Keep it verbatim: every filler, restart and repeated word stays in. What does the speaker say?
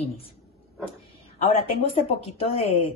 Ahora tengo este poquito de,